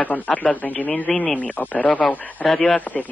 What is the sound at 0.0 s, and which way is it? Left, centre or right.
A man's voice, left.